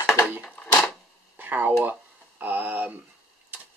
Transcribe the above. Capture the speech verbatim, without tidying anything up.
the power um,